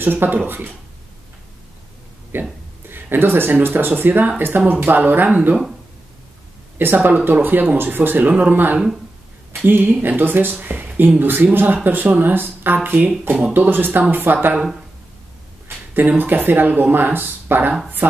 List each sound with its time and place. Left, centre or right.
0.0 s speech: right
2.3 s speech: right
6.8 s speech: right
8.3 s speech: right
9.7 s speech: right
15.9 s speech: right